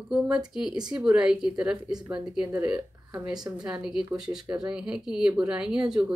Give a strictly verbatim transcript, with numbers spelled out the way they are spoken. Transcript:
हुकूमत की इसी बुराई की तरफ इस बंद के अंदर हमें समझाने की कोशिश कर रहे हैं कि ये बुराइयां जो।